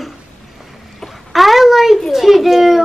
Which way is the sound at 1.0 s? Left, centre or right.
Centre.